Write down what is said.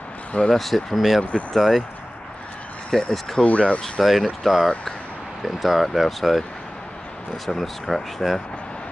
Right, that's it from me. Have a good day. It's cold out today and it's dark. Getting dark now, so let's having a scratch there.